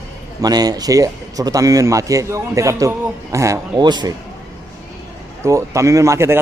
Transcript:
মানে সেই ছোটো তামিমের মাকে দেখার তো, হ্যাঁ অবশ্যই, তো তামিমের মাকে দেখার।